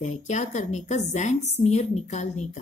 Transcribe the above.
हैं। क्या करने का? ज़ैंक स्मीयर निकालने का।